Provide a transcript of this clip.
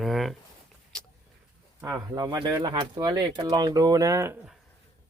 นะ เรามาเดินรหัสตัวเลขกันลองดูนะ